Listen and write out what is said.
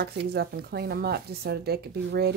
These up and clean them up just so that they could be ready.